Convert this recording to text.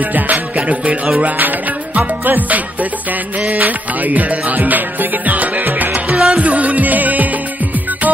Time, can you feel alright? අප සිත සැනසෙන. Oh yeah, sing it now, baby. ලඳුනේ.